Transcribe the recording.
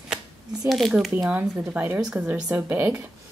You see how they go beyond the dividers because they're so big?